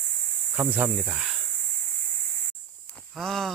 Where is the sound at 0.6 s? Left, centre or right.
Right.